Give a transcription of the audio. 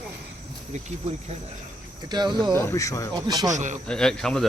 এটা কি পরীক্ষা? এটা হলো অফিস সহায়ক। সামনে।